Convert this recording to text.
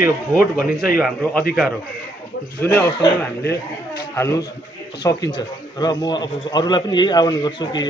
यो भोट भनिन्छ, यो हाम्रो अधिकार हो, जुनै अवस्थामा पनि हामीले हाल्नु सकिन्छ। र म अब अरूलाई पनि यही आह्वान गर्छु कि।